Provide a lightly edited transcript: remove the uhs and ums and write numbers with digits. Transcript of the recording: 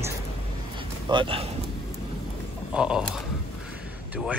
But, uh-oh. Do I